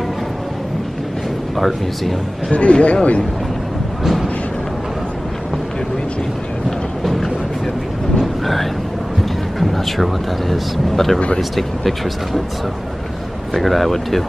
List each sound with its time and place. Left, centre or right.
1.6 s speech: centre
2.5 s speech: left
4.0 s a sound: centre
8.2 s a sound: centre
9.6 s music: centre
10.5 s speech: centre
13.5 s speech: centre